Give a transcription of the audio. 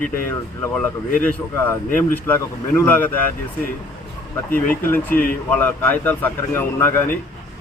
వాళ్ళ ఒక వేరియేషన్, ఒక నేమ్ లిస్ట్ లాగా, ఒక మెనూ లాగా తయారు చేసి ప్రతి వెహికల్ నుంచి వాళ్ళ కాగితాలు సక్రమంగా ఉన్నా కానీ.